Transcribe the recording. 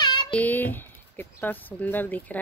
ये कितना सुंदर दिख रहा है।